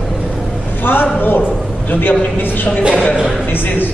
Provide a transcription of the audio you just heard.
Far more যদি আপনি পিসির সঙ্গে কম্পেয়ার করেন। This is